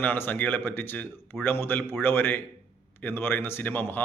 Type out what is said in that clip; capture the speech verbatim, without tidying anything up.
സംഘികളെ പറ്റിച്ച് പുഴ മുതൽ പുഴ വരെ എന്ന് പറയുന്ന സിനിമ മഹാ.